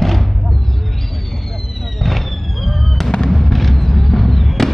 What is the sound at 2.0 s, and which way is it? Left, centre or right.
Fireworks, centre.